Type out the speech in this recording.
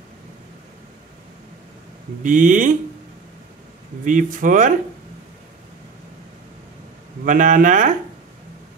B, B for banana.